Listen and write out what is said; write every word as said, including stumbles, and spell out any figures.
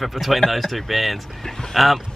Between those two bands. Um,